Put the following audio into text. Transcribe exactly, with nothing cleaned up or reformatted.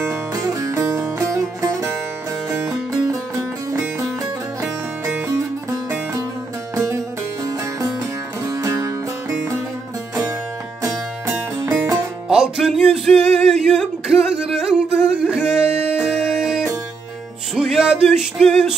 Altın yüzüğüm kırıldı, suya düştü.